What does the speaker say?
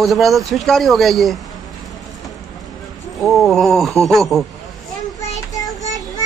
ज़बरदस्त फिशकारी हो गया ये। ओह।